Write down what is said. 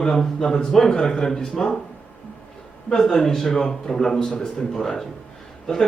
Program nawet z moim charakterem pisma bez najmniejszego problemu sobie z tym poradził. Dlatego